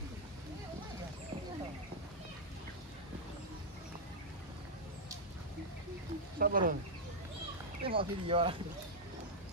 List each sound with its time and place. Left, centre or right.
6.3 s speech: right
7.8 s speech: centre